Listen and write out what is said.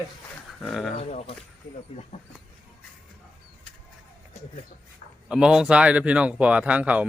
เออ เอามาห้องซ้ายเด้อพี่น้อง เพราะว่าทางเข้า